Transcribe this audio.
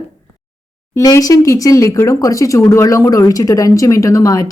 ലേശം കിച്ചൺ ലിക്വിഡും കുറച്ച് ചൂടുവെള്ളവും കൂടെ ഒഴിച്ചിട്ട് ഒരു 5 മിനിറ്റ് ഒന്ന് മാറ്റി.